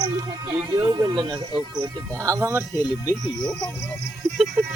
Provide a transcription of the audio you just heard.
Video করলে না, ও করতে বাবা আমার সেলিব্রিটি ও।